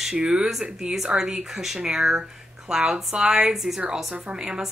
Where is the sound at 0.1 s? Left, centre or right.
Centre.